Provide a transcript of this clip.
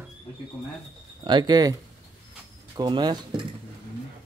Hay que comer. Hay que comer.